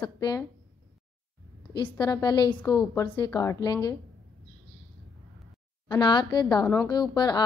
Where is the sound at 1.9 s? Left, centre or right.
Centre.